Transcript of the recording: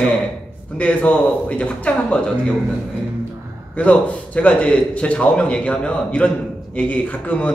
네, 군대에서 이제 확장한 거죠, 어떻게 보면. 네. 그래서 제가 이제 제 좌우명 얘기하면 이런 얘기 가끔은.